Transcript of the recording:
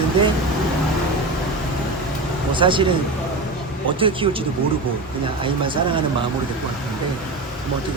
근데 뭐 사실은 어떻게 키울지도 모르고 그냥 아이만 사랑하는 마음으로 데리고 왔는데 뭐 어떻게.